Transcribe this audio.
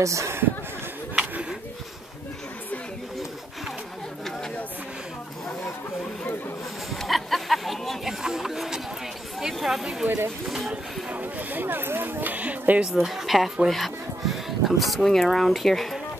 He probably would have. There's the pathway up. Come swinging around here.